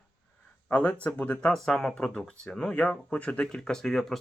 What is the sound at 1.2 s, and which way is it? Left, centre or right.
Speech, left.